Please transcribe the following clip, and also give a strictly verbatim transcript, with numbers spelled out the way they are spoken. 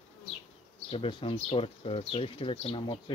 Trebuie să întorc cleștile, când amorțește.